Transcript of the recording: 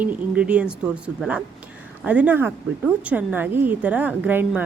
Ingredients ತೋರಿಸಿದ್ವಲ್ಲ, ಅದನ್ನು ಹಾಕಿಬಿಟ್ಟು ಚೆನ್ನಾಗಿ ಈ ಥರ ಗ್ರೈಂಡ್.